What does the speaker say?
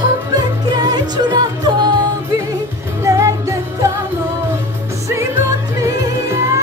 Opet kreću ratovi, negde tamo, život mi je.